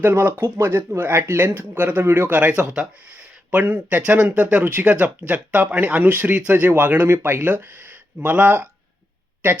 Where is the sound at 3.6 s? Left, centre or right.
Right.